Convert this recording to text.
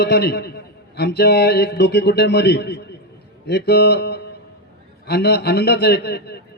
होताना आमच्या एक डोकेकुट्यामध्ये एक आनंदाचा एक.